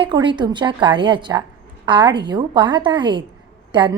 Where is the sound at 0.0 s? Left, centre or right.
Right.